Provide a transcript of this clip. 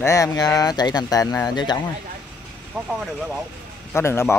Để em chạy thành tèn vô trỏng rồi. Có đường lội bộ. Có đường lội bộ.